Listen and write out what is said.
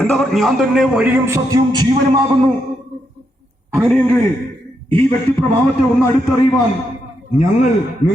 എന്താ? ഞാൻ തന്നെ വഴിയും സത്യവും ജീവനുമാകുന്നു. അങ്ങനെയെങ്കിൽ ഈ വ്യക്തിപ്രഭാവത്തെ ഒന്ന് അടുത്തറിയുവാൻ ഞങ്ങൾ.